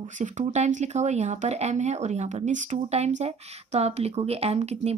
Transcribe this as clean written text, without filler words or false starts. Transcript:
सिर्फ 2 टाइम्स लिखा हुआ है, यहाँ पर m है और यहाँ पर मीन्स 2 टाइम्स है, तो आप लिखोगे m कितनी।